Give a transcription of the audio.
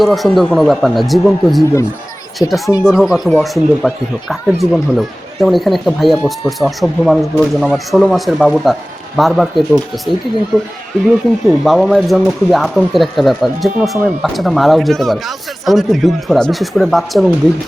অসুন্দর কোনো ব্যাপার না, জীবন তো জীবনই, সেটা সুন্দর হোক অথবা অসুন্দর পাখি হোক, কাকের জীবন হলেও। যেমন এখানে একটা ভাইয়া পোস্ট করছে, অসভ্য মানুষগুলোর জন্য আমার 16 মাসের বাবুটা বারবার কেঁপে উঠতেছে। এগুলো কিন্তু বাবা মায়ের জন্য খুবই আতঙ্কের একটা ব্যাপার, যে কোনো সময় বাচ্চাটা মারাও যেতে পারে। এমনকি বৃদ্ধরা, বিশেষ করে বাচ্চা এবং বৃদ্ধ।